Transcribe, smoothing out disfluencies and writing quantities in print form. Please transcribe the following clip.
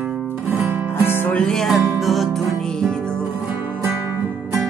Asoleando tu nido.